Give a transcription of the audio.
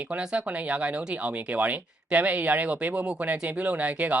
89%ထိအောင်မြင်ခဲ့ပါတယ်။ပြိုင်ဘက်ဧရိယာတွေကိုပေးပို့မှု9ကြိမ်ပြုလုပ်နိုင်ခဲ့က